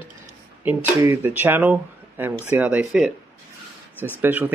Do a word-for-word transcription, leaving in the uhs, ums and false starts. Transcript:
Into the channel, and we'll see how they fit. So special